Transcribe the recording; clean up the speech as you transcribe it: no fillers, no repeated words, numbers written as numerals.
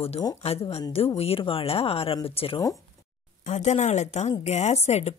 போதும், அது வந்து உயிர் வாழ ஆரம்பிச்சிரும். அதனால தான் கேஸ் அடுப்பு.